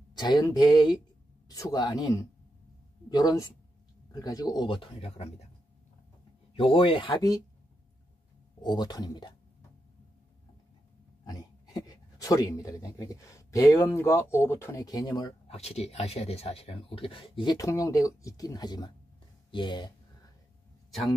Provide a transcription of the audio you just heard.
자연 배수가 아닌 요런 걸 가지고 오버톤이라고 합니다. 요거의 합이 오버톤입니다. 아니, 소리입니다. 그냥 그러니까 배음과 오버톤의 개념을 확실히 아셔야 돼. 사실은 우리 이게 통용되고 있긴 하지만, 예.